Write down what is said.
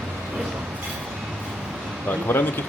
Так, вареники.